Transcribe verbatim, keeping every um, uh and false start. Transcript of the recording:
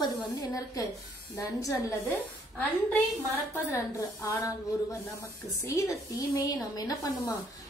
வந்து என்ன இருக்கு? நன்றல்லது. அன்றை மறப்பது நன்று. ஆனால் ஒருவர் நமக்கு செய்த தீமையை நாம் என்ன பண்ணுமா?